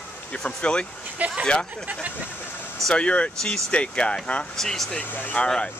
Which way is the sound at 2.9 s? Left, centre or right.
Left.